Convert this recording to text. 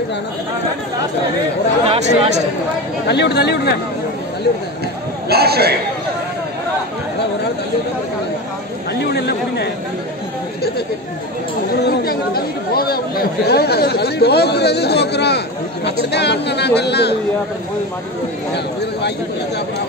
தள்ளி விடு, தள்ளி விடுங்க. தள்ளி விடு, இல்லை புடிங்க. தோக்குறது தோக்குறோம், அப்படித்தான் ஆடணும் நாங்கெல்லாம்.